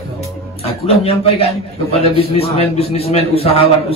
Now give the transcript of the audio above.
Aku udah menyampaikan kepada bisnismen-bisnismen, usahawan.